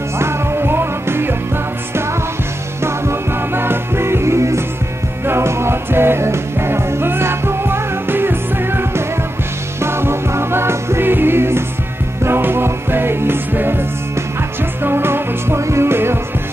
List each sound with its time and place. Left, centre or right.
0.2 s music: right
2.8 s music: right